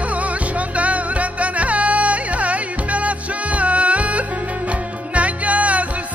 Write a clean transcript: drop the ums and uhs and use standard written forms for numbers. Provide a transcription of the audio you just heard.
O dövrədən ey, belə çıx. Nə gəzirsən?